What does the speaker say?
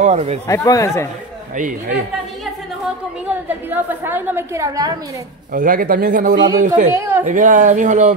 Ahí pónganse. Ahí, ahí. Esta niña se enojó conmigo desde el video pasado y no me quiere hablar, mire. O sea que también se anda burlando de usted. Conmigo. Y mira, mijo, lo